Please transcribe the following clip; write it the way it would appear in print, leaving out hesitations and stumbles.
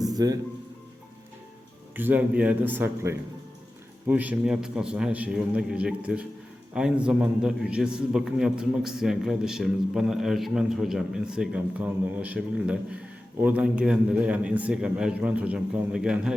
Güzel bir yerde saklayın. Bu işlemi yaptıktan sonra her şey yoluna girecektir. Aynı zamanda ücretsiz bakım yaptırmak isteyen kardeşlerimiz bana Ercüment Hocam Instagram kanalına ulaşabilirler. Oradan gelenlere, yani Instagram Ercüment Hocam kanalına gelen her